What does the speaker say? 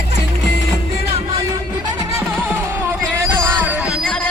ఇందిరమ్మ ఇంటి పథకము పేదవారు.